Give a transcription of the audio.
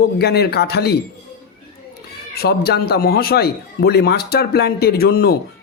জ্ঞানের কাঠালি সব জানতা মহাশয় বলে মাস্টার প্ল্যান্টের জন্য।